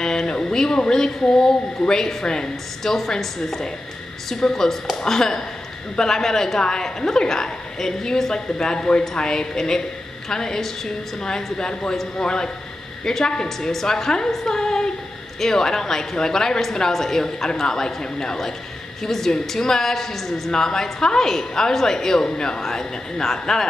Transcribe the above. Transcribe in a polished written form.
And we were really cool, great friends, still friends to this day, super close. But I met a guy, another guy, and he was like the bad boy type, and it kind of is true, sometimes the bad boy is more like you're attracted to. So I kind of was like, ew, I don't like him. Like when I first met, I was like, ew, I do not like him. No, like he was doing too much. He just was not my type. I was like, ew, no, not at